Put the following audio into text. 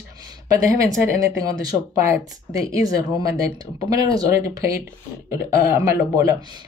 But they haven't said anything on the show. But there is a rumor that Mpumelelo has already paid Amalobola.